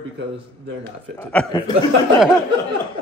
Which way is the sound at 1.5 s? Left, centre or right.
Centre.